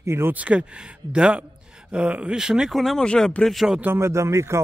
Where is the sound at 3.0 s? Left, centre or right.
Centre.